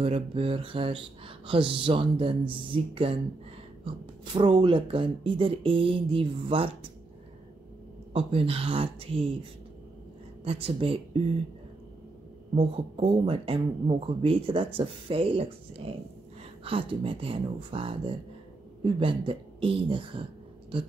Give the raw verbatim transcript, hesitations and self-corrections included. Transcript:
Burgers, gezonden, zieken, vrolijken, iedereen die wat op hun hart heeft, dat ze bij u mogen komen en mogen weten dat ze veilig zijn. Gaat u met hen, o Vader. U bent de enige tot